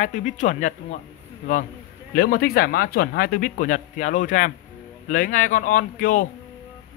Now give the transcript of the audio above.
24 bit chuẩn Nhật đúng không ạ? Vâng. Nếu mà thích giải mã chuẩn 24 bit của Nhật thì alo cho em. Lấy ngay con Onkyo.